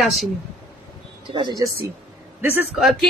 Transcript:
আসেনি, ঠিক আছে? Just see, this is.